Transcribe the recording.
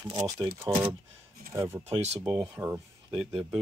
Allstate Carb have replaceable, or the